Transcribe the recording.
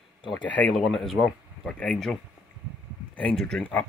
Got like a halo on it as well, like angel. Angel drink.